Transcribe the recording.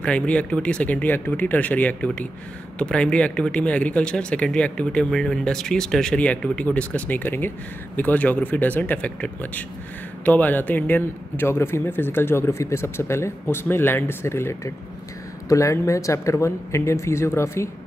Primary activity, secondary activity, tertiary activity. तो primary activity में agriculture, secondary activity में industries, tertiary activity को discuss नहीं करेंगे because geography doesn't affect it much. तो अब आ जाते हैं इंडियन ज्योग्राफी में, फिजिकल ज्योग्राफी पे सबसे पहले, उसमें लैंड से रिलेटेड। तो लैंड में है chapter 1 Indian physiography.